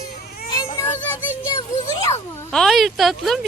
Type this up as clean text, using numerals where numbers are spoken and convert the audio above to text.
Elini uzatınca vuruyor mu? Hayır tatlım.